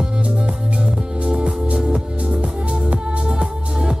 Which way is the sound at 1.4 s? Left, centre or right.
Right.